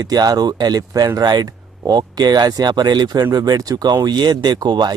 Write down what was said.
तैयार हूँ elephant ride. Okay guys, यहाँ पर एलिफेंट पे बैठ चुका हूँ। ये देखो भाई।